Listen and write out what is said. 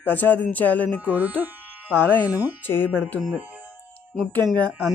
ప్రసాదించాలని కోరుతూ పారాయణము చేయబడుతుంది. ముఖ్యంగా.